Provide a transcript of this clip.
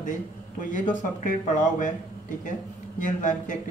दे तो ये जो सबस्ट्रेट पड़ा हुआ है, ठीक है, ये एंजाइम की।